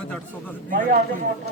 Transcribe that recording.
810۔